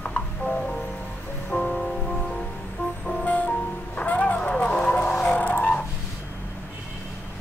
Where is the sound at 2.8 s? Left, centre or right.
Left.